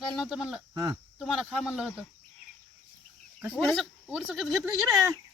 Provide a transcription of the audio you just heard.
काय नव्हतं म्हणलं. हा. तुम्हाला खा म्हणलं होतं. कसले? उरसकच घेतलं की रे.